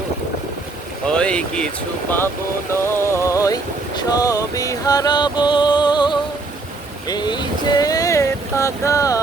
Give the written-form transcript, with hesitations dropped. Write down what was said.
হয় কিছু পাবো নয় সবই হারাবো, এই যে থাকা।